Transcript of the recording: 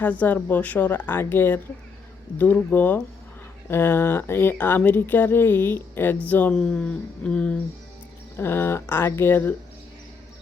হাজার বছর আগের দুর্গ। আমেরিকারই একজন আগের।